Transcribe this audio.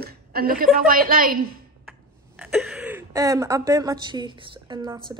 And look at my white line. I burnt my cheeks and that's a